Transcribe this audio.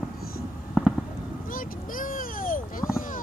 Look, move.